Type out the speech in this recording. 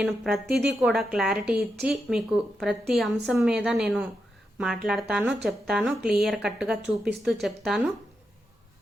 నేను ప్రతిదీ కూడా క్లారిటీ ఇచ్చి మీకు ప్రతి అంశం మీద నేను మాట్లాడతాను, చెప్తాను, క్లియర్ కట్గా చూపిస్తూ చెప్తాను.